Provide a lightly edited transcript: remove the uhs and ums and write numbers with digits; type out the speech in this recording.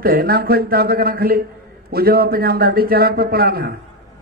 ᱛᱮ ᱮᱱᱟᱝ ᱠᱷᱚᱱ ᱢᱮᱛᱟ ᱯᱮ ᱠᱟᱱᱟ, ᱠᱷᱟᱹᱞᱤ ᱵᱩᱡᱷᱟᱹᱣ ᱵᱟᱯᱮ ᱧᱟᱢ ᱮᱫᱟ, ᱟᱹᱰᱤ ᱪᱟᱨᱟᱴ ᱯᱮ ᱯᱟᱲᱟᱜᱼᱟ ᱱᱟᱦᱟᱜ᱾